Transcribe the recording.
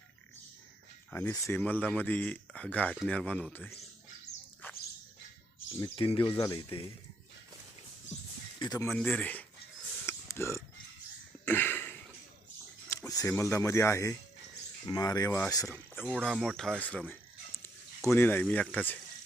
आणि सेमलदामध्ये हा घाट निर्माण होतो आहे. मी 3 दिवस झाले इथे. इथं मंदिर आहे सेमलदामध्ये आहे मारेवा आश्रम. एवढा मोठा आश्रम आहे, कोणी नाही, मी एकटाच आहे.